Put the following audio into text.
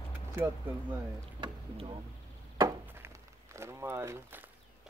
Чітко знає. Ну. Нормально.